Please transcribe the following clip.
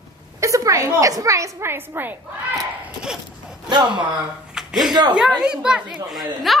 It's a prank. It's a prank. It's a prank. It's a prank. No, man. This girl play too much or something like that. No,